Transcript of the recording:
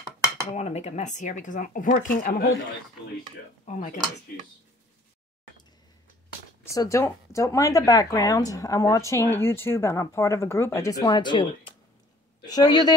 I don't want to make a mess here because I'm working. I'm holding. Oh my goodness. So don't mind the background. I'm watching YouTube and I'm part of a group. I just wanted to show you this.